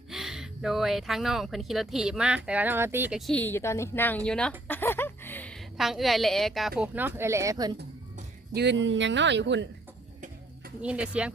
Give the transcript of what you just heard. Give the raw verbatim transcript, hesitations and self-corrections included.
โดยทางน้องเพิ่นขี่รถถีบมาแต่ว่าน้องอาร์ตี้ก็ขี่อยู่ตอนนี้นั่งอยู่เนาะ ทางเอื้อยแหละกะพูเนาะเอื้อยแหละเพิ่น ยืนยังเนาะอยู่พุ่น ยินแต่เสียง